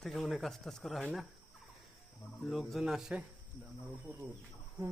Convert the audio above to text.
থেকে মনে কাজ টাজ করা হয় না, লোকজন আসে।